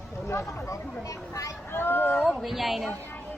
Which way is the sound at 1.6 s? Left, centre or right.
Left.